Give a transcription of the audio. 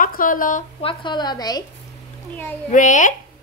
What color? What color are they? Red.